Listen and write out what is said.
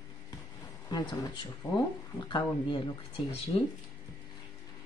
هانتوما تشوفوا القوام ديالو كي تيجي.